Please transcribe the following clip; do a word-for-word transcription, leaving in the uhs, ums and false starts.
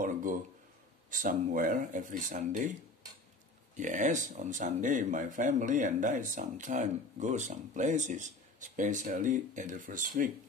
Or go somewhere every Sunday? Yes, on Sunday my family and I sometimes go some places, especially at the first week.